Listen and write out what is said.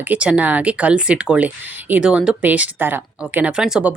ಚೆನ್ನಾಗಿ ಕಲಸಿಟ್ಕೊಳ್ಳಿ. ಇದು ಒಂದು ಪೇಸ್ಟ್ ಥರ, ಓಕೆನಾ ಫ್ರೆಂಡ್ಸ್? ಒಬ್ಬೊಬ್ಬ.